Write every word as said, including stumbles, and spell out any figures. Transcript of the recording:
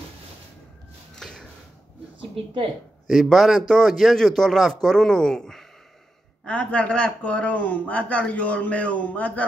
İki bitti. E baren to gencu tol raf korunu. Azal raf korum, azal yolmeum, azal.